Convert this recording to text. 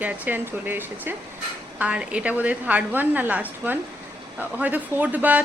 গেছে অ্যান্ড চলে এসেছে। আর এটা বোধহয় থার্ড ওয়ান না লাস্ট ওয়ান, হয়তো ফোর্থ বা।